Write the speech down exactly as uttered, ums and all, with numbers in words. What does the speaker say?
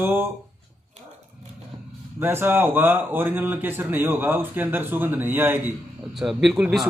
तो वैसा होगा, ओरिजिनल केसर नहीं होगा, उसके अंदर सुगंध नहीं आएगी। अच्छा, बिल्कुल भी। हाँ।